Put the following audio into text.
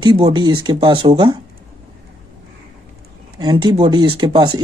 Antibody इसके पास होगा, antibody इसके पास।